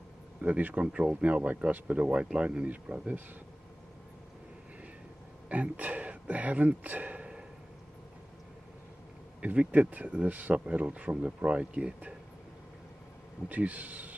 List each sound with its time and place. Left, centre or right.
0.4 s speech: right
5.5 s speech: right
9.4 s speech: right
13.5 s speech: right